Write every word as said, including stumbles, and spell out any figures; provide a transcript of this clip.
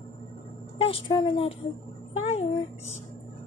Fast running out of fireworks.